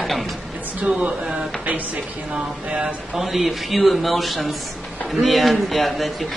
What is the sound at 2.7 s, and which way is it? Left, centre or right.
Speech, right.